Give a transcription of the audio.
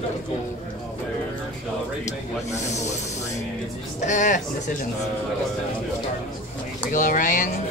Decisions. Regal Orion.